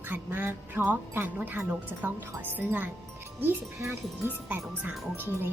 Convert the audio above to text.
คัญมาก เพราะการนวดทารกจะต้องถอดเสื้อ 25-28 องศาโอเคเลย